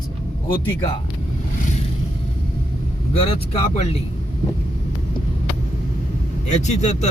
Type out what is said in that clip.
होती का? गरज का पडली? याची जर.